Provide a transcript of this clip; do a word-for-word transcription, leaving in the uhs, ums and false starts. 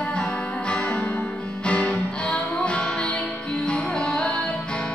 I won't make you hurt.